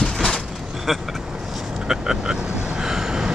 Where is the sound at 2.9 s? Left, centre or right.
Centre.